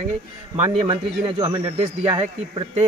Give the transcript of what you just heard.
माननीय मंत्री जी ने जो हमें निर्देश दिया है कि प्रत्येक।